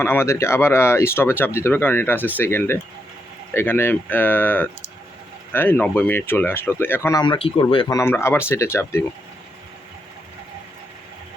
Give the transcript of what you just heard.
আমাদেরকে আবার স্টপে চাপ দিতে হবে, কারণ এটা আছে সেকেন্ডে। এখানে এই 90 মিনিট চলে আসলো। তো এখন আমরা কি করব, এখন আমরা আবার সেটে চাপ দেব।